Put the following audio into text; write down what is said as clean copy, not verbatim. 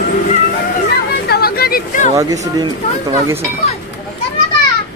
Tawagan dito. Tawagi si din, tawagi sa. Tara ba?